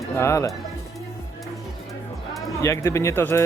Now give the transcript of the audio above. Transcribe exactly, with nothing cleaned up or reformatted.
Ale jak gdyby nie to, że